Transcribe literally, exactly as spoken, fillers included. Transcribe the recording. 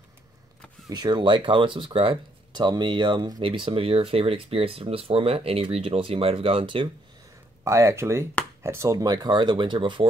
Be sure to like, comment, subscribe. Tell me um, maybe some of your favorite experiences from this format, any regionals you might have gone to. I actually had sold my car the winter before.